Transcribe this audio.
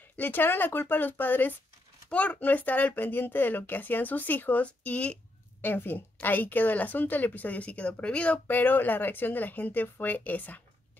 Le echaron la culpa a los padres por no estar al pendiente de lo que hacían sus hijos y, en fin, ahí quedó el asunto, el episodio sí quedó prohibido, pero la reacción de la gente fue esa.